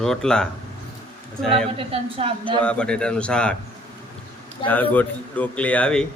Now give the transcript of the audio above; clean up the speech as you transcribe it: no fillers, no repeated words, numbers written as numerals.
રોટલા, પછી અહીંયા બટેટાનું શાક, ચોળા બટેટાનું શાક, દાળ ઢોકલી આવી.